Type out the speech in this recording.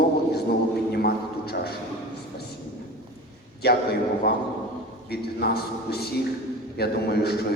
І знову піднімати ту чашу спасіння. Дякуємо вам від нас усіх. Я думаю, що